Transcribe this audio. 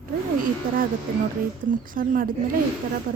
ಈ ಥರ ಆಗುತ್ತೆ ನೋಡಿರಿ. ಇದು ಮಿಕ್ಸರ್ ಮಾಡಿದ್ಮೇಲೆ ಈ ಥರ.